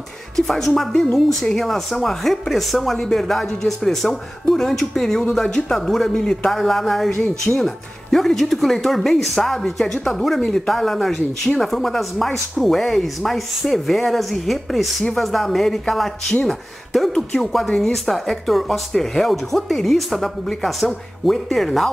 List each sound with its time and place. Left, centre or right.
0.5 s speech: centre
11.1 s speech: centre
11.6 s speech: centre